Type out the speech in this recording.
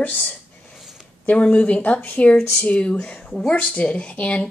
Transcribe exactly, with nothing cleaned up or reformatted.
Then we're moving up here to worsted, and